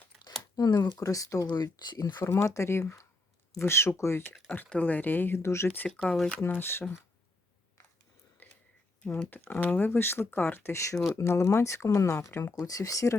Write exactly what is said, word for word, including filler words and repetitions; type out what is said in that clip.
Ну, вони використовують інформаторів, вишукують артилерія, їх дуже цікавить наша. От. Але вийшли карти, що на Лиманському напрямку ці всі.